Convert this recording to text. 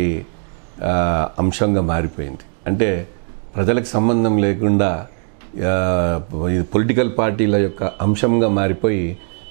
అంశంగా మారిపోయింది. అంటే ప్రజలకు సంబంధం లేకుండా ఇది పొలిటికల్ పార్టీల యొక్క అంశంగా మారిపోయి.